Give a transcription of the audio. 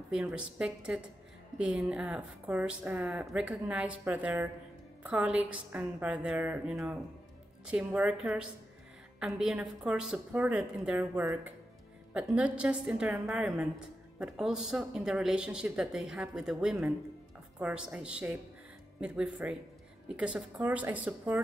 Being respected, being, of course, recognized by their colleagues and by their, team workers, and being, of course, supported in their work, but not just in their environment, but also in the relationship that they have with the women. Of course, I shape midwifery, because, of course, I support.